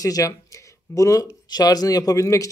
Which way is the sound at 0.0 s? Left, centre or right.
Left.